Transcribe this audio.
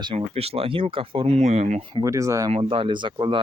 Бачимо, пішла гілка, формуємо, вирізаємо далі, закладаємо.